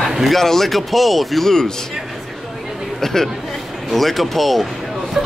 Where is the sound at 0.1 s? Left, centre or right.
Centre.